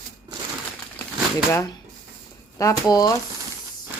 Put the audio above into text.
Diba? Tapos,